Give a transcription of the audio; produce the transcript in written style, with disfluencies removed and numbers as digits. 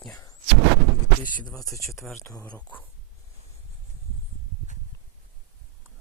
2024 року.